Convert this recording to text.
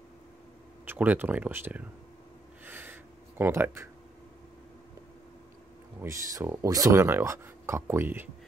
チョコレートの色をしてる。このタイプ。美味しそう。美味しそうじゃないわ。かっこいい。